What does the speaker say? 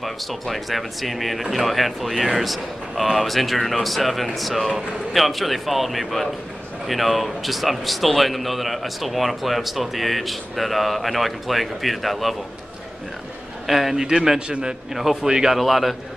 I was still playing because they haven't seen me in a handful of years. I was injured in 07, so I'm sure they followed me, but just I'm still letting them know that I still want to play. I'm still at the age that I know I can play and compete at that level. Yeah. And you did mention that hopefully you got a lot of